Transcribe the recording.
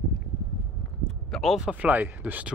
De Alphafly dus.